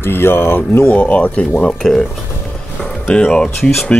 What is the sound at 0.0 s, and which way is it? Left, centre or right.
Speech, left.